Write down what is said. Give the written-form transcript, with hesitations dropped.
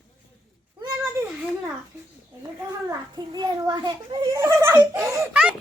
তুমি আর বাদি যায় না, এগুলো কেমন লাঠি দিয়ে রোয়ায়।